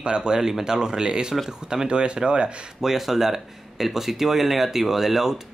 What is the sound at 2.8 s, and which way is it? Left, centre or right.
Speech, centre.